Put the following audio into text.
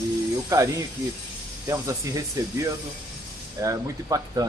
E o carinho que temos assim recebido é muito impactante.